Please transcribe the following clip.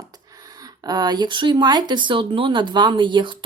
Якщо і маєте, все одно над вами є хтось.